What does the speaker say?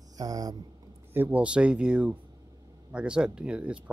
It will save you, like I said, it's